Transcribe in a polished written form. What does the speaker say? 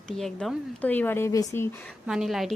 একদম। তো এইবারে বেশি মানে লাইটিং।